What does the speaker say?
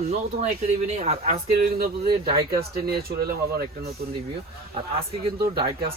নতুন একটা রিভিউ নিয়ে। আর আজকের কিন্তু আপনাদের ডাইকাস্টে নিয়ে চলে এলাম আবার একটা নতুন রিভিউ। আর আজকে কিন্তু ডাইকাস্ট।